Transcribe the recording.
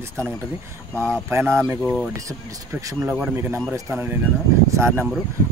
అందిస్తాను ఉంటుంది. మా పైన మీకు డిస్క్రిప్షన్లో కూడా మీకు నెంబర్ ఇస్తానండి నేను, సార్ నెంబరు.